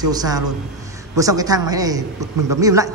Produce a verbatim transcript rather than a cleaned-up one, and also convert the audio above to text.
Siêu xa luôn. Vừa xong cái thang máy này mình bấm im lặng.